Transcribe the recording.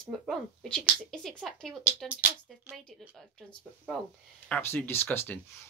Something wrong, which is exactly what they've done to us. They've made it look like they've done something wrong. Absolutely disgusting.